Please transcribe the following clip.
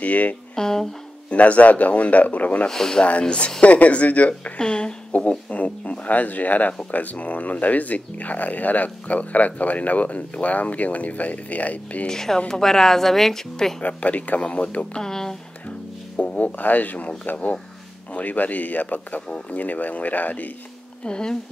Na za gahunda urabona ko zanze, sibyo? Ubu haje hari ako kazi umuntu ndabizi, hari akabari nabo warambwiye ngo ni VIP. Shambo baraza benshi pe. Baparika amamodoka. Ubu haje umugabo muri bariya bagabo nyine banywera hariya.